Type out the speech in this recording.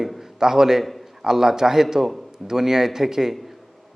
তাহলে আল্লাহ চাহে তো দুনিয়ায় থেকে।